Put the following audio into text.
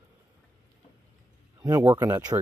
I'm going to work on that trigger.